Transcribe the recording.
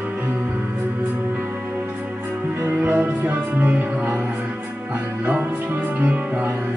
You. Your love's got me high, I long to get by.